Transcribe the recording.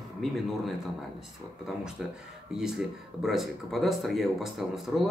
Ми минорная тональность. Вот, потому что если брать каподастер, я его поставил на второй лад.